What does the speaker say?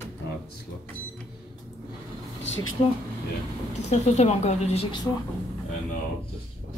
No, it's locked. Sixth floor? Yeah. Did the one go to the sixth floor? I know, just.